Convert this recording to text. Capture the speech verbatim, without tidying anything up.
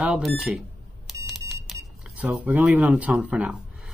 L, then T. So we're gonna leave it on the tone for now.